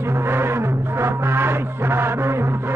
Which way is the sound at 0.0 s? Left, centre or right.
Right.